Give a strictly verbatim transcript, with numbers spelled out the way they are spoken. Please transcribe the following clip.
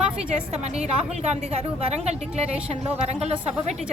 మాఫీ చేస్తామని రాహుల్ గాంధీ గారు వరంగల్ డిక్లరేషన్లో వరంగల్లో సభ పెట్టి.